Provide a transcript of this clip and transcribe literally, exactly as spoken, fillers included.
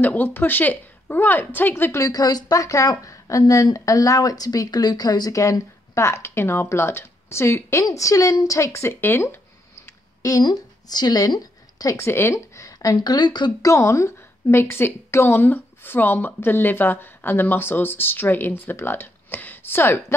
That will push it right, take the glucose back out and then allow it to be glucose again back in our blood. So insulin takes it in, insulin takes it in, and glucagon makes it gone from the liver and the muscles straight into the blood. So